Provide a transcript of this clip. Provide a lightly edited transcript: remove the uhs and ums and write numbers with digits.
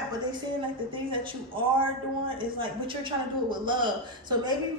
But they saying like the things that you are doing is like, but you're trying to do it with love. So maybe.